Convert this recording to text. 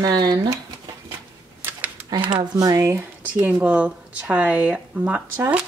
And then I have my Teangle Chai Matcha.